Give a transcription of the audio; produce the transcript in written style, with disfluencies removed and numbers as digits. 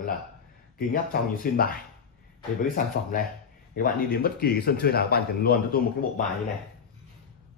Là kính áp tròng nhìn xuyên bài. Thì với cái sản phẩm này thì các bạn đi đến bất kỳ cái sân chơi nào, các bạn cần luôn cho tôi một cái bộ bài như này.